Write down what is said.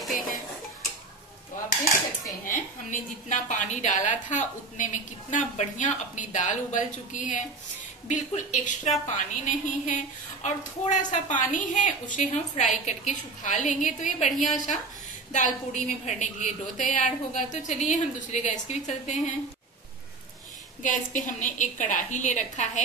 हैं। तो आप देख सकते हैं हमने जितना पानी डाला था उतने में कितना बढ़िया अपनी दाल उबल चुकी है। बिल्कुल एक्स्ट्रा पानी नहीं है और थोड़ा सा पानी है उसे हम फ्राई करके सुखा लेंगे तो ये बढ़िया सा दाल पूड़ी में भरने के लिए डो तैयार होगा। तो चलिए हम दूसरे गैस के भी चलते हैं। गैस पे हमने एक कढ़ाई ले रखा है।